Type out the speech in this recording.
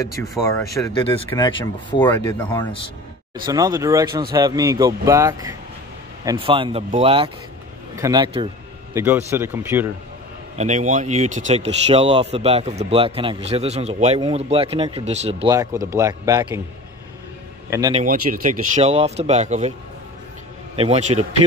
Too far. I should have did this connection before I did the harness. So now the directions have me go back and find the black connector that goes to the computer. And they want you to take the shell off the back of the black connector. See, this one's a white one with a black connector. This is a black with a black backing. And then they want you to take the shell off the back of it. They want you to peel